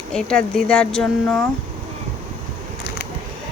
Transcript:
এটা দিদার জন্য।